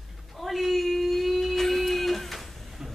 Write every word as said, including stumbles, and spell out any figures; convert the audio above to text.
¡Oli!